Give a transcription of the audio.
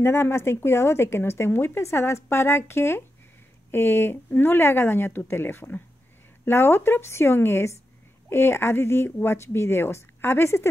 Nada más ten cuidado de que no estén muy pesadas para que no le haga daño a tu teléfono. La otra opción es Add Watch Videos. A veces te